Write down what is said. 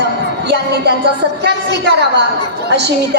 यांनी त्यांचा सत्कार स्वीकारावा अशी मी.